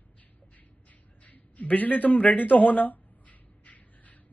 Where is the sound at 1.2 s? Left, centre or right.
Left.